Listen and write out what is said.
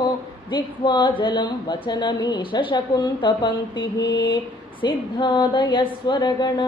जिह्वाजलं वचनमीश शकुन्तपङ्क्तिः सिद्धादयस्वरगण।